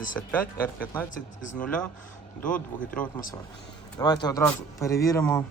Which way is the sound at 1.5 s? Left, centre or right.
Centre.